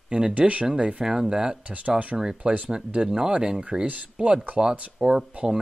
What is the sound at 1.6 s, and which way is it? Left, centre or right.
Speech, right.